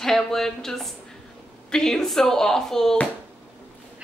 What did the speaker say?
Hamlin just being so awful.